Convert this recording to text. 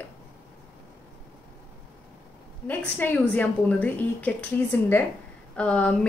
Next ഞാൻ use ചെയ്യാൻ പോകുന്നത് ഈ കെട്രീസിന്റെ.